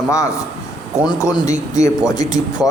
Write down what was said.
মাস কোন কোন দিক দিয়ে পজিটিভ ফল।